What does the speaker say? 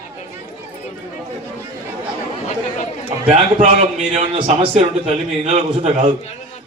Bank problem మీరేమన్నా సమస్యలు ఉంటే తల్లి మీ ఇళ్ళలో కూర్చుంటే కాదు.